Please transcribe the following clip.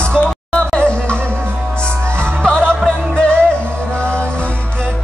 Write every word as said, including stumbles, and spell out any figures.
Una vez para aprender hay que.